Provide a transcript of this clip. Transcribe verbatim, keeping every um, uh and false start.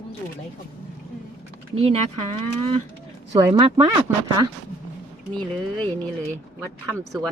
อยู่ไรเขา นี่นะคะ สวยมากๆนะคะ นี่เลยนี่เลย วัดถ้ำสุวรรณ